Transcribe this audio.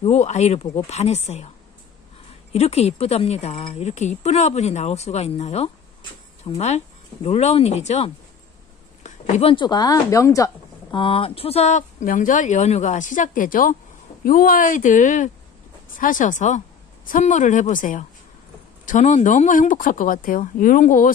요 아이를 보고 반했어요. 이렇게 이쁘답니다. 이렇게 이쁜 화분이 나올 수가 있나요? 정말 놀라운 일이죠. 이번 주가 명절, 추석 명절 연휴가 시작되죠. 요 아이들 사셔서 선물을 해보세요. 저는 너무 행복할 것 같아요. 이런 거.